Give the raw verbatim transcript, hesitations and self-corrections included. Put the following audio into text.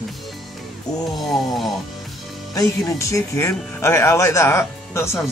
Oh, bacon and chicken. Okay, I like that. That sounds